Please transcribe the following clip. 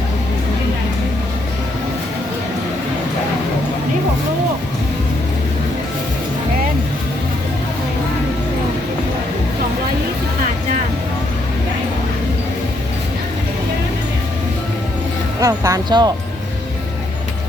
นี่หกลูก เป็น 220 บาทจ้า อ้าวสามช่อ